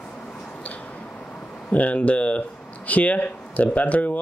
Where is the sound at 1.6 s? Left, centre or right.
Left.